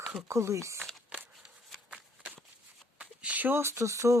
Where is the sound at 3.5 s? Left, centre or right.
Right.